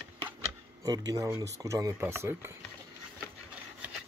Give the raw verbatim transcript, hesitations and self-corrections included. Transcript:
Oryginalny skórzany pasek.